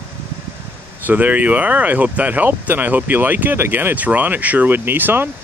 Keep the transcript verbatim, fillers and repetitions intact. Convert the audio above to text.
So there you are. I hope that helped, and I hope you like it. Again, it's Ron at Sherwood Nissan.